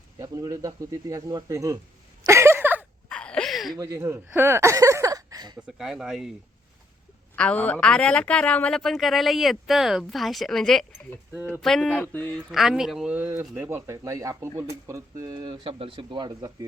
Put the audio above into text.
ते आपण व्हिडिओ दाखवते, ती ह्याच वाटतंय हं. ही म्हणजे हं. तसं काय नाही. अहो, आर्याला करा, आम्हाला पण करायला येतं भाषा म्हणजे. येतं, फक्त काय होतंय, social मीडियामुळं लय बोलता येत नाही. आपण बोललो की परत शब्दाला शब्द वाढत जाते.